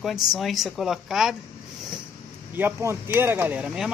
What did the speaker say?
Condições de ser colocado. E a ponteira, galera, mesma.